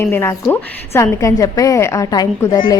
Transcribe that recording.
నాకు. సో అందుకని చెప్పి టైం కుదరలేదు.